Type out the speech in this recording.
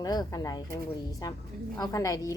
เด้อคันใดแข่งบุรีซ้ำเอาคันใดดี